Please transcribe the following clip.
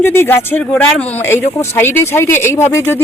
যদি গাছের গোড়ার এইরকম সাইডে সাইডে এইভাবে যদি